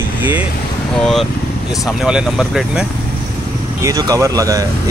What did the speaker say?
ये और ये सामने वाले नंबर प्लेट में ये जो कवर लगा है।